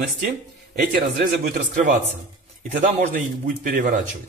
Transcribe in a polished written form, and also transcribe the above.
Эти разрезы будут раскрываться. И тогда можно их будет переворачивать.